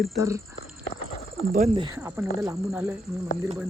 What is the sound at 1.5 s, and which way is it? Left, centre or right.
Speech, right.